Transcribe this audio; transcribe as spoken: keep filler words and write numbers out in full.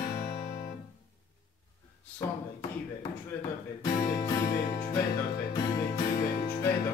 Son ve iki ve üç ve dört ve bir ve iki ve üç ve dört ve bir ve iki ve üç ve dört.